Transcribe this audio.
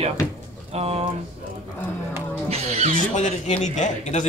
Yeah. You can just play that in any deck. It doesn't.